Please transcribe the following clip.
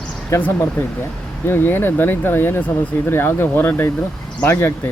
ಕೆಲಸ ಮಾಡ್ತಾಯಿದ್ದೆ. ಇವಾಗ ಏನೇ ದಲಿತರ ಏನೇ ಸಮಸ್ಯೆ ಇದ್ದರೂ, ಯಾವುದೇ ಹೋರಾಟ ಇದ್ದರೂ ಭಾಗಿಯಾಗ್ತಾ.